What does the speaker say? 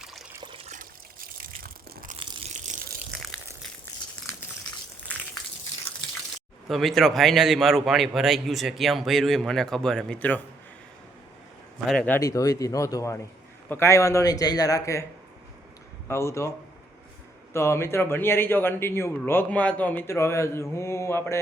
તો મિત્રો, ફાઇનલી મારું પાણી ભરાઈ ગયું છે. કેમ ભર્યું એ મને ખબર છે મિત્રો. મારે ગાડી ધોઈ હતી, ન ધોવાની, પણ કાંઈ વાંધો નહીં, ચાલ્યા રાખે આવું તો. તો મિત્રો, બન્યા રહીજો કન્ટિન્યુ વ્લોગમાં. તો મિત્રો, હવે હું આપણે.